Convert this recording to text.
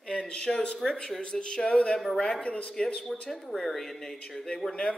and show scriptures that show that miraculous gifts were temporary in nature. They were never